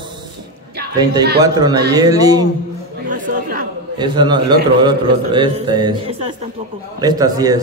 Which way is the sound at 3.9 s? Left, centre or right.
Centre.